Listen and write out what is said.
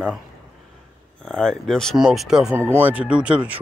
All right, there's some more stuff I'm going to do to the truck.